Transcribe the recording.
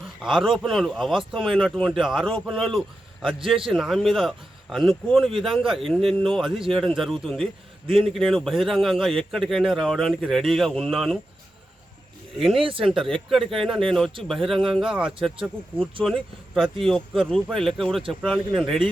ఆరోపణలు, అవాస్తవమైనటువంటి ఆరోపణలు అది చేసి నా మీద అనుకోని విధంగా ఎన్నెన్నో అది చేయడం జరుగుతుంది. దీనికి నేను బహిరంగంగా ఎక్కడికైనా రావడానికి రెడీగా ఉన్నాను. ఎనీ సెంటర్ ఎక్కడికైనా నేను వచ్చి బహిరంగంగా ఆ చర్చకు కూర్చొని ప్రతి ఒక్క రూపాయి లెక్క కూడా చెప్పడానికి నేను రెడీ.